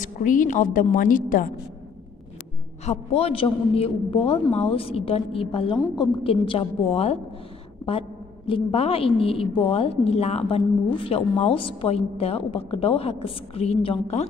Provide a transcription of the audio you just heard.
Screen of the monitor. Hapo jong uni u ball mouse idon I balong kum kinja ball, but lingba ini I ball ngila ban move ya mouse pointer ubakdo ha ke screen jong ka.